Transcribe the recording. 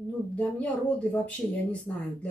Ну, для меня роды вообще, я не знаю, для